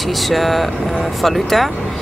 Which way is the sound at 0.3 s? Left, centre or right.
Centre.